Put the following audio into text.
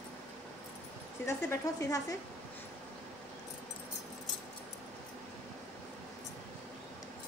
सीधा से बैठो, सीधा से।